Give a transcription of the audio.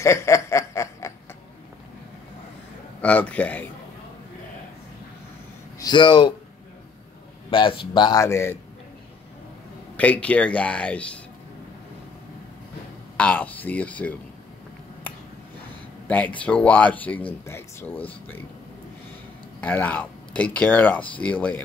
Okay. So, that's about it. Take care, guys. I'll see you soon. Thanks for watching and thanks for listening. And I'll take care and I'll see you later.